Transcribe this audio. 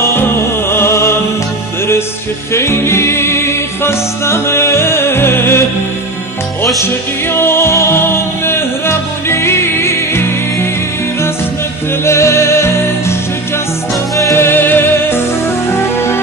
برس که خیلی خستمه، عاشقی و مهربونی رسم دل شکستمه.